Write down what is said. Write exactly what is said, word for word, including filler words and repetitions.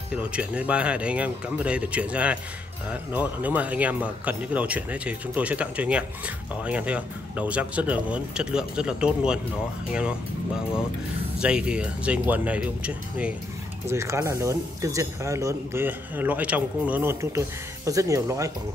Cái đầu chuyển lên ba hai để anh em cắm vào đây để chuyển ra hai. Đấy, nó nếu mà anh em mà cần những cái đầu chuyển đấy thì chúng tôi sẽ tặng cho anh em. Đó, anh em thấy không? Đầu rắc rất là lớn, chất lượng rất là tốt luôn. Nó anh em nó và dây thì dây nguồn này thì cũng thì dây khá là lớn, tiết diện khá là lớn, với lõi trong cũng lớn luôn. Chúng tôi có rất nhiều lõi, khoảng.